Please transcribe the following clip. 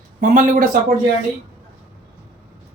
మమ్మల్ని కూడా సపోర్ట్ చేయండి.